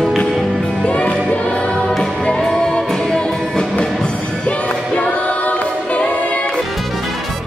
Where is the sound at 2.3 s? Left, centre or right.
Centre.